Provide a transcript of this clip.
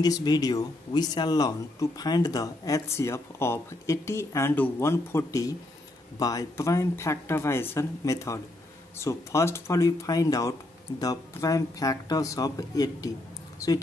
In this video, we shall learn to find the HCF of 80 and 140 by prime factorization method. So first of all, we find out the prime factors of 80. So it